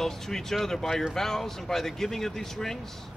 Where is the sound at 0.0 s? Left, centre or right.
Centre.